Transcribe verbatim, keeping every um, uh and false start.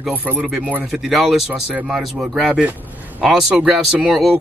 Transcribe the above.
Go for a little bit more than fifty dollars, so I said might as well grab it. Also grab some more oil.